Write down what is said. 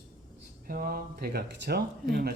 수평, 대각, 그쵸? 네.